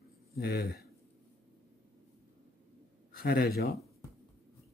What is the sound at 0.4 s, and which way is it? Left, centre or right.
Speech, left.